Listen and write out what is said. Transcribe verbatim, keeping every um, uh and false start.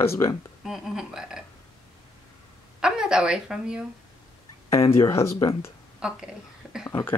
Husband. I'm not away from you. And your husband. Okay. Okay.